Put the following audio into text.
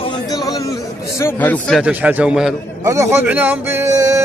هذوك ثلاثة شحال تا هما هادو؟ هذو خويا بعناهم.